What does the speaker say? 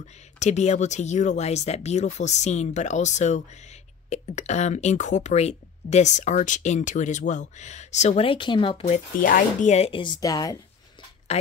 to be able to utilize that beautiful scene, but also incorporate this arch into it as well. So what I came up with, the idea is that I